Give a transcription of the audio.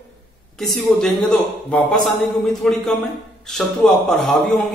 किसी को देंगे तो वापस आने की उम्मीद थोड़ी कम है। शत्रु आप पर हावी होंगे।